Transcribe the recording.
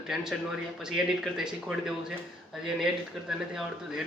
Tension ન રહે. પછી એડિટ કરતા શીખવાડી દેવું છે. હજી એને એડિટ કરતા નથી આવડતું.